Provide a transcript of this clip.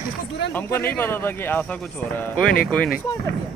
हमको नहीं पता था कि ऐसा कुछ हो रहा है। कोई नहीं, कोई नहीं।